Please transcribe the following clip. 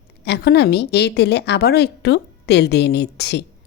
এখন আমি এই তেলে আবারও একটু তেল দিয়ে নিচ্ছি।